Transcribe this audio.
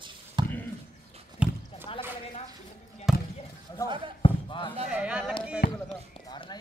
यार लकी।